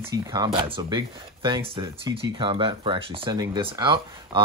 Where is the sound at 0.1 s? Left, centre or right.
Centre.